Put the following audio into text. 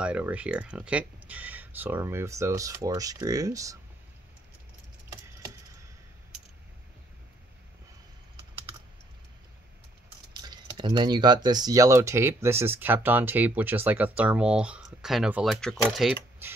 Over here. Okay, so remove those four screws. And then you got this yellow tape. This is Kapton tape, which is like a thermal kind of electrical tape.